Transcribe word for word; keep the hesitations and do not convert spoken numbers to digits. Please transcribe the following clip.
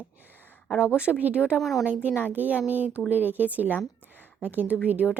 আর অবশ্য ভিডিওটা আমার অনেক দিন আগেই আমি তুলে রেখেছিলাম, কিন্তু ভিডিওটা।